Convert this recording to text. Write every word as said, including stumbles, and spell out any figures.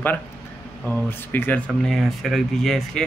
ऊपर। और स्पीकर हमने ऐसे रख दिए है इसके।